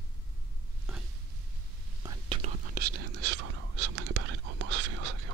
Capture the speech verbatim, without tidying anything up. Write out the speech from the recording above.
I, I do not understand this photo. Something about it almost feels like it.